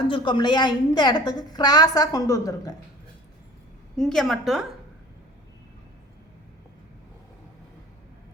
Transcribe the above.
வரைஞ்சிருக்கோம் இல்லையா, இந்த இடத்துக்கு கிராஸாக கொண்டு வந்துருங்க. இங்கே மட்டும்.